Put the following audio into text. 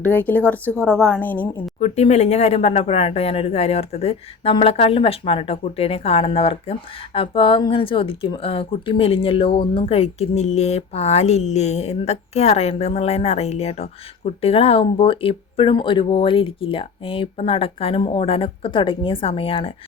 Food കഴിക്കൽ കുറച്ച് കുറവാണ് ഇനിയും. കുട്ടി മെലിഞ്ഞ കാര്യം പറഞ്ഞപ്പോഴാണ് കേട്ടോ ഞാനൊരു കാര്യം ഓർത്തത്. നമ്മളെക്കാട്ടിലും വിഷമമാണ് കേട്ടോ കുട്ടീനെ കാണുന്നവർക്ക്. അപ്പോൾ ഇങ്ങനെ ചോദിക്കും, കുട്ടി മെലിഞ്ഞല്ലോ, ഒന്നും കഴിക്കുന്നില്ലേ, പാലില്ലേ, എന്തൊക്കെ അറിയേണ്ടതെന്നുള്ളതന്നെ അറിയില്ല കേട്ടോ. കുട്ടികളാവുമ്പോൾ എപ്പോഴും ഒരുപോലെ ഇരിക്കില്ല. ഇപ്പം നടക്കാനും ഓടാനൊക്കെ തുടങ്ങിയ സമയമാണ്.